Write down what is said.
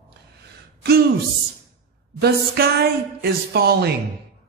Goose, the sky is falling.